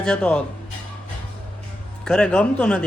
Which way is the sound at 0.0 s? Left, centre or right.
Centre.